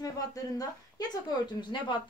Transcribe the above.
Ebatlarında, yatak örtümüzün ebatları.